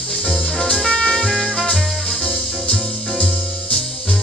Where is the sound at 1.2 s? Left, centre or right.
Centre.